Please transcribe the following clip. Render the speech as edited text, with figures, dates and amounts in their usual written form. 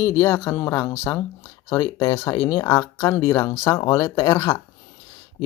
Dia akan merangsang, sorry, TSH ini akan dirangsang oleh TRH.